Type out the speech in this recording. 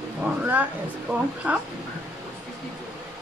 Con la esponja.